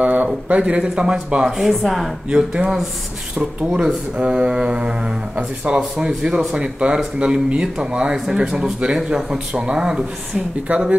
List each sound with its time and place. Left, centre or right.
0.0 s a sound: right
0.5 s speech: right
1.4 s speech: centre
2.2 s speech: right
10.7 s speech: right